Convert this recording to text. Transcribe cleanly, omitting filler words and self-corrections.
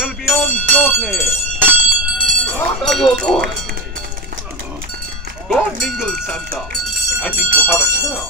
Shall be on shortly. What are you doing? Go and mingle, Santa. I think you have a chair.